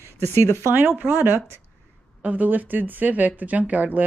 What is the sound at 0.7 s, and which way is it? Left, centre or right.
Speech, right.